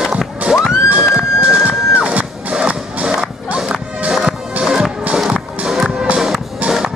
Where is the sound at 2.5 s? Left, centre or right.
Right.